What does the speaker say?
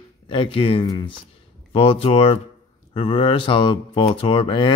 Ekans, Voltorb, Reverse Holo Voltorb, and.